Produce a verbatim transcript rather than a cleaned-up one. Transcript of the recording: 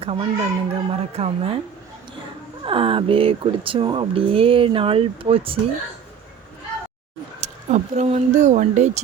Comment பண்ணுங்கள் மறக்காமல். அப்படியே குடித்தோம். அப்படியே நாள் போச்சு. அப்புறம் வந்து ஒன் டே.